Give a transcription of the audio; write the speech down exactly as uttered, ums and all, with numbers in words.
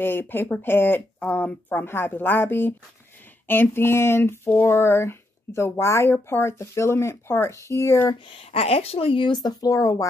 A paper pad um, from Hobby Lobby. And then for the wire part, the filament part here, I actually used the floral wire.